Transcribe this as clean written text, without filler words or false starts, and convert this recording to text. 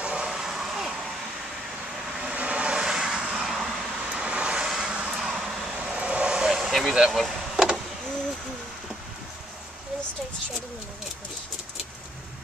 There. All right, hand me that one. I'm going to start shredding another fish.